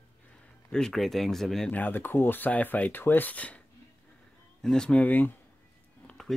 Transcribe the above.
There's great things in it. Now, the cool sci-fi twist in this movie.